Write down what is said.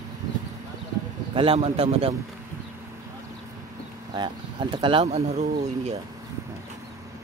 Kalam anta madam. Anta kalam an haru India.